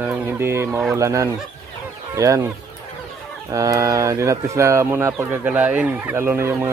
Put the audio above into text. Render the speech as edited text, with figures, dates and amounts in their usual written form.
Hindi maulanan. Ayan. Hindi natin sila muna paggagalain, lalo na yung mga